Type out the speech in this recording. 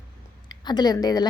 அதிலிருந்து இதெல்லாம்.